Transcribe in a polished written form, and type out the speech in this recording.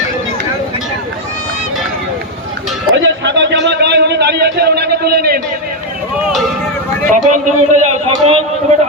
ওই যে সাদা জামা গায়ে উনি দাঁড়িয়ে আছেন, ওনাকে তুলে নিন। স্বপন, তুমি উঠে যাও। স্বপন, তুমি।